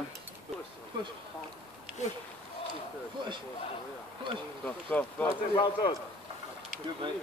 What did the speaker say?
Push. Push. Push. Push. Push. Go, go, go. That's it, well done. Good, mate.